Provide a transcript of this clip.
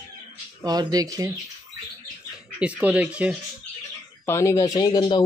और देखिए इसको देखिए, पानी वैसे ही गंदा।